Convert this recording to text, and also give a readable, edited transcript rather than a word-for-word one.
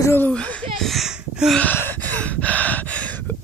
Dolů.